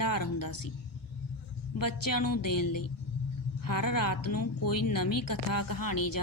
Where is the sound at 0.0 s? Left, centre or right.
Left.